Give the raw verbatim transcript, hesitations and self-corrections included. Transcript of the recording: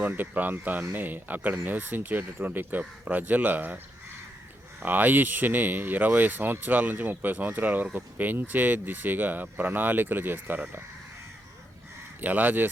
ప్రాంతాన్ని, అక్కడ నివసించేటటువంటి ప్రజల ఆయుష్ని ఇరవై సంవత్సరాల నుంచి ముప్పై సంవత్సరాల వరకు పెంచే దిశగా ప్రణాళికలు చేస్తారట. ఎలా చేస్తారు?